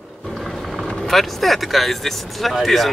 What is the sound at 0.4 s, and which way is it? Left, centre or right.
Music, centre.